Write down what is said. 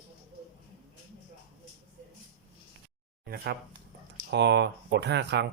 นะครับ พอกด 5 ครั้ง